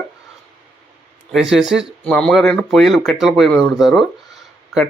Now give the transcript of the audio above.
వేసేసి మా అమ్మగారు ఏంటంటే పొయ్యిలు కట్టెల పొయ్యి మీద వండుతారు.